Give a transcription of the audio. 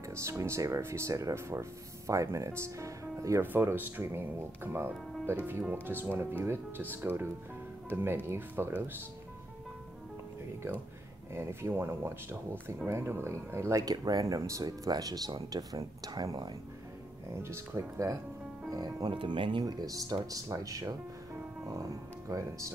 A screensaver. If you set it up for 5 minutes, your photo streaming will come out. But if you just want to view it, just go to the menu, photos. There you go. And if you want to watch the whole thing randomly, I like it random so it flashes on different timeline. And just click that. And one of the menu is start slideshow. Go ahead and start.